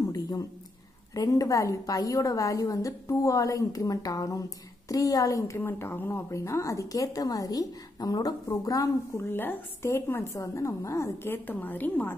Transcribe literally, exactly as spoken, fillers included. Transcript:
முடியும். ரெண்டு வேல்யூ, இப்போ ஐயோட வேல்யூ வந்து டூ ஆல் இன்க்ரிமெண்ட் ஆகணும், three all increment ஆகணும் அப்படின்னா அதுக்கேற்ற மாதிரி நம்மளோட ப்ரோக்ராமுக்குள்ள ஸ்டேட்மெண்ட்ஸை வந்து நம்ம அதுக்கேற்ற மாதிரி மாற்ற.